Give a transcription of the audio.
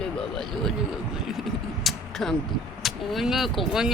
বাবা, ওরে বাবা, thank you অনেক।